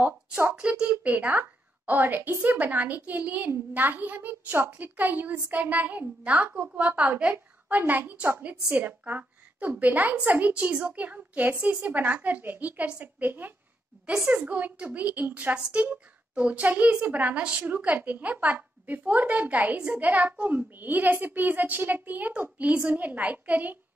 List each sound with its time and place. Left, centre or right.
0.6 s a woman's voice: centre